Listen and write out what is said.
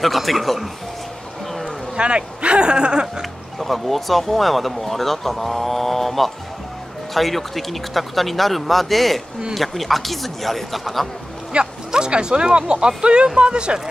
よかったけど。しゃあない。だからゴーツアー公演はでもあれだったな、まあ体力的にクタクタになるまで、逆に飽きずにやれたかな。いや、確かにそれはもうあっという間でしたよね。